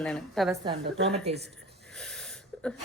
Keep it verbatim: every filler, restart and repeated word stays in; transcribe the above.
അവസ്ഥ ഉണ്ടോ? ട്രോമറ്റൈസ്ഡ്.